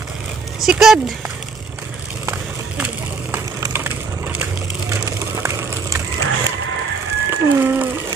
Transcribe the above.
Sikad.